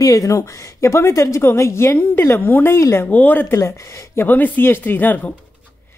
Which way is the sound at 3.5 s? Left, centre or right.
Left.